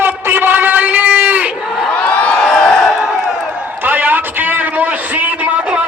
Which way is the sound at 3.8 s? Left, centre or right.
Right.